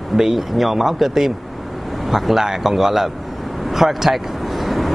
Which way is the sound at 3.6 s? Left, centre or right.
Centre.